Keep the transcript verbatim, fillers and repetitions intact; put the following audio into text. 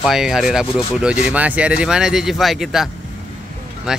Hari Rabu dua puluh dua Juni masih ada di mana J J F kita? Masih.